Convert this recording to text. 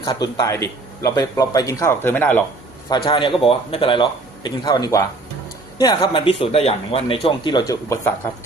ขาดทุนตายดิเราไปกินข้าวกับเธอไม่ได้หรอกฝ่ายชายเนี่ยก็บอกว่าไม่เป็นไรหรอกไปกินข้าวกันดีกว่า เนี่ยครับมันพิสูจน์ได้อย่างหนึ่งว่าในช่วงที่เราเจออุปสรรคครับ